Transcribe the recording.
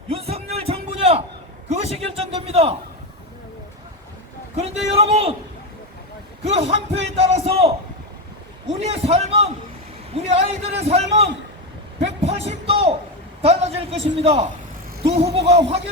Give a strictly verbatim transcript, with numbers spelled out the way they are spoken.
윤석열 정부냐, 그것이 결정됩니다. 그런데 여러분, 그 한 표에 따라서 우리의 삶은, 우리 아이들의 삶은 백팔십 도 달라질 것입니다. 두 후보가 확연